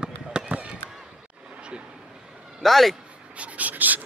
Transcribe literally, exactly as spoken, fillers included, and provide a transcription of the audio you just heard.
Sí. Dale.